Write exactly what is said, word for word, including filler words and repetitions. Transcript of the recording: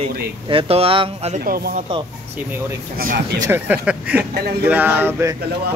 Ito ang, ano to mga to? Semi orig tsaka kapi. Grabe. Dalawa.